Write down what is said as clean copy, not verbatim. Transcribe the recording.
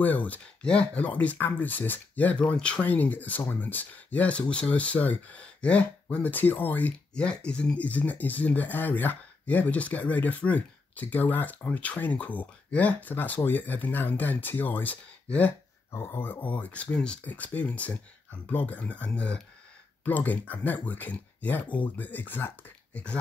World. Yeah, a lot of these ambulances, yeah, they're on training assignments. Yeah, so yeah, when the TI, yeah, is in the area, yeah, they just get radio through to go out on a training call. Yeah, so that's why every now and then TIs, yeah, are experiencing and blogging and networking, yeah, all the exact.